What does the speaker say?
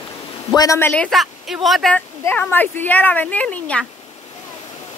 Bueno, Melissa, y vos deja maicillera venir, niña.